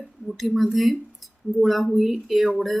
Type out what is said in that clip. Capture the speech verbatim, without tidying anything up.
मुठीमध्ये गोळा होईल एवढं.